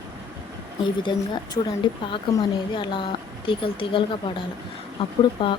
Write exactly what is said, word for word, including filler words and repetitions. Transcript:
ఈ విధంగా చూడండి, పాకం అనేది అలా తీగలు తీగలుగా పడాలి. అప్పుడు పాకం.